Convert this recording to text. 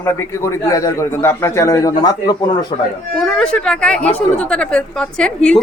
আমরা বিক্রি করি 2000 করে, কিন্তু আপনার চ্যানেলের জন্য মাত্র 1500 টাকা। 1500 টাকায় এই সুন্দর জুতাটা পাচ্ছেন। হিল।